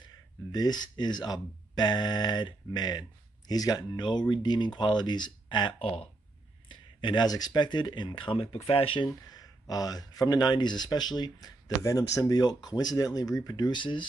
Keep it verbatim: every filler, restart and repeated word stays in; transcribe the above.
This is a bad man. He's got no redeeming qualities at all. And as expected in comic book fashion, uh, from the nineties especially, the Venom symbiote coincidentally reproduces.